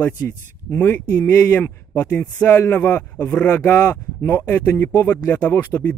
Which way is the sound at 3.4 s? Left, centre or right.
Left.